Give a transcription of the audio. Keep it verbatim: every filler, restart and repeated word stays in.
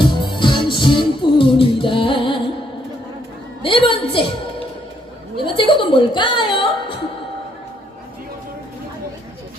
당신뿐이다. 네 번째, 네 번째 곡은 뭘까요?